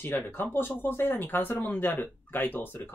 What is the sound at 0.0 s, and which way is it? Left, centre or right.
Speech, left.